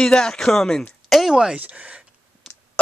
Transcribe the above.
See that coming. Anyways.